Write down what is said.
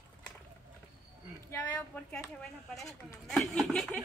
Ya veo por qué hace buena pareja con la Meli.